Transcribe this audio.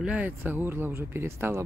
Горло уже перестало.